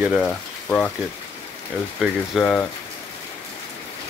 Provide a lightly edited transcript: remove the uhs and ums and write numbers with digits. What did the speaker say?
Get a sprocket as big as that.